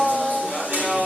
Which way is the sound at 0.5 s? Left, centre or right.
Right.